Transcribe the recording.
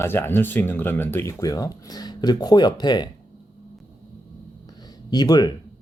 않을 수 있는 그런 면도 있고요. 그리고 코 옆에 입을